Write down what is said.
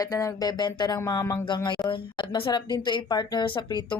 Na nagbebenta ng mga mangga ngayon. At masarap din to i-partner sa pritong